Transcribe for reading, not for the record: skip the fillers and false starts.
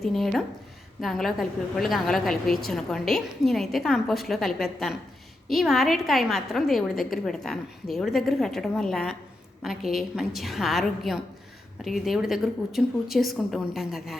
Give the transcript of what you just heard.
తినేయడం, గంగలో కలిపేవాళ్ళు గంగలో కలిపేయచ్చు అనుకోండి. నేనైతే కాంపోస్ట్లో కలిపేస్తాను. ఈ మారేడుకాయ మాత్రం దేవుడి దగ్గర పెడతాను. దేవుడి దగ్గర పెట్టడం వల్ల మనకి మంచి ఆరోగ్యం, మరియు దేవుడి దగ్గర కూర్చుని పూజ చేసుకుంటూ ఉంటాం కదా.